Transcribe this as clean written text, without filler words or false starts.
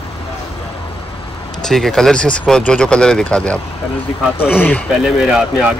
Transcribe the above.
ठीक है, कलर इसको जो जो कलर है दिखा दें आप। कलर दिखाता हूँ, ये पहले मेरे हाथ में आ।